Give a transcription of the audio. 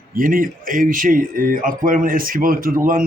Yeni ev akvaryumun eski balıkları olan.